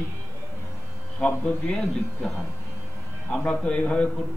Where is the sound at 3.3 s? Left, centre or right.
Centre.